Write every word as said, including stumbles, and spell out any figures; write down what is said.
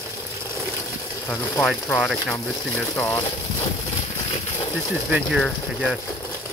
I've applied product, now I'm rinsing this off. This has been here, I guess,